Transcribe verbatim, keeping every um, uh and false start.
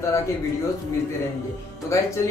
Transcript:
तरह के वीडियोस मिलते रहेंगे। तो गाइस चलिए।